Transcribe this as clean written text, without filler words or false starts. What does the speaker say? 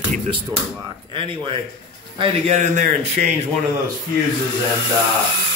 Keep this door locked. Anyway, I had to get in there and change one of those fuses, and